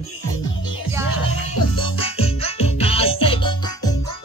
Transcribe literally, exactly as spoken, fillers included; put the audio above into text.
Asik.